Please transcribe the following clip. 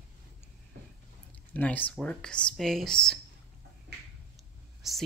Nice workspace.